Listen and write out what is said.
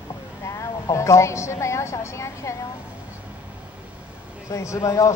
来，我们的摄影师们要小心安全哟。摄影师们要。